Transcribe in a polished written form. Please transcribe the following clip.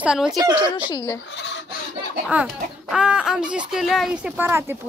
Asta nu ții cu cenușiile. Am zis că le ai separate.